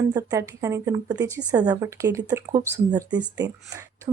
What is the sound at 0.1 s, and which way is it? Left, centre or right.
Speech, centre.